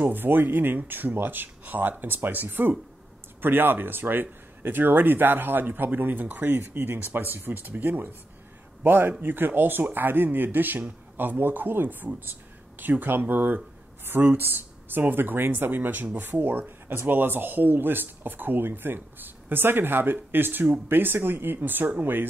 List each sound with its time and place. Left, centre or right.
0.1 s speech: right